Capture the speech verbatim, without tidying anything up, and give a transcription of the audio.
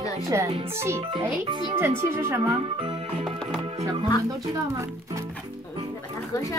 听诊器，哎，听诊器是什么？小朋友们都知道吗？我们现在把它合上。